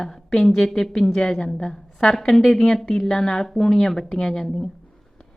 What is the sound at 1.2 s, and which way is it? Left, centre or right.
Speech, left.